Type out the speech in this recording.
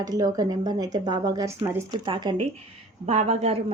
వాటిలో ఒక నెంబర్ని అయితే బాబాగారు స్మరిస్తూ తాకండి. బాబాగారు.